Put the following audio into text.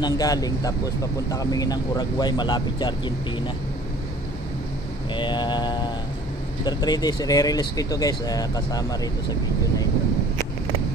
Nanggaling, tapos papunta kami ng Uruguay, malapit sa Argentina. Kaya after 3 days, i-release ko ito guys, kasama rito sa video na ito.